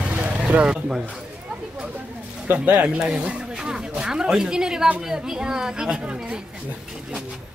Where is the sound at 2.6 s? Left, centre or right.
Right.